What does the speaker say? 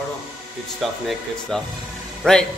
Good stuff, Nick, good stuff. Right.